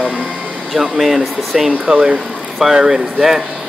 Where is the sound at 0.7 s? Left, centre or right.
Centre.